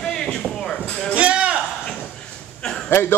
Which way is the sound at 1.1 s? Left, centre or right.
Right.